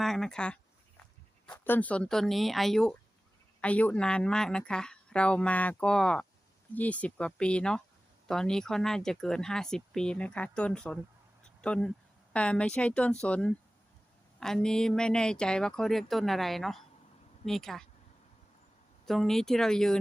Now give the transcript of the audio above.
มากนะคะ ต้นสนต้นนี้อายุนานมากนะคะ เรามาก็20กว่าปีเนาะตอนนี้เขาน่าจะเกิน50ปีนะคะ ต้นสน ต้นไม่ใช่ต้นสน อันนี้ไม่แน่ใจว่าเขาเรียกต้นอะไรเนาะ นี่ค่ะ ตรงนี้ที่เรายืน